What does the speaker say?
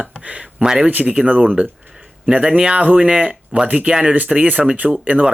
മരവിച്ചിരിക്കുന്നതുകൊണ്ട് നെതന്യാഹുവിനെ വധിക്കാൻ ഒരു സ്ത്രീ ശ്രമിച്ചു എന്ന്.